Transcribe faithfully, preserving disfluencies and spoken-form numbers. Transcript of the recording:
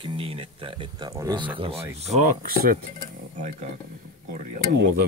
Niin, että, että on annettu aikaa, Sakset. Aikaa korjata. On muuten.